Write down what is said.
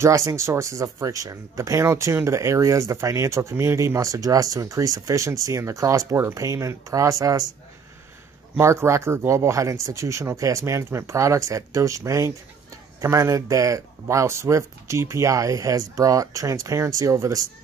Addressing sources of friction. The panel tuned to the areas the financial community must address to increase efficiency in the cross-border payment process. Mark Recker, Global Head Institutional Cash Management Products at Deutsche Bank, commented that while SWIFT GPI has brought transparency over the